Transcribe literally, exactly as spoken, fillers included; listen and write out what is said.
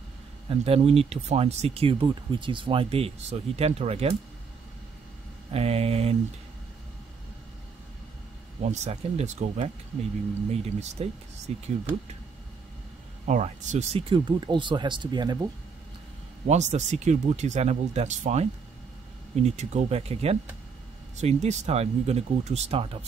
And then we need to find secure boot, which is right there. So hit enter again. And one second, let's go back. Maybe we made a mistake. Secure boot. All right, so secure boot also has to be enabled. Once the secure boot is enabled, that's fine. We need to go back again. So in this time, we're gonna go to startup.